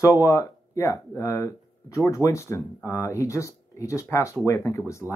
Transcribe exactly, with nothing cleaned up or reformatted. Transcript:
So, uh, yeah, uh, George Winston, uh, he just he just passed away. I think it was last.